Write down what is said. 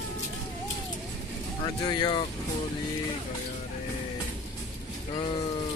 आज यो खुली गयो रे।